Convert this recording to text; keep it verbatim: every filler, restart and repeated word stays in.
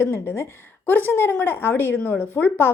കിട്ടുന്നുണ്ടെന്ന്. കുറച്ച് നേരം കൂടെ അവിടെ ഇരുന്നോളൂ, ഫുൾ.